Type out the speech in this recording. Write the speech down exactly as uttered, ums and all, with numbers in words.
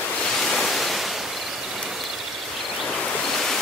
(no speech)